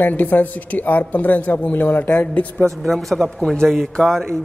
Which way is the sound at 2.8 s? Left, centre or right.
Centre.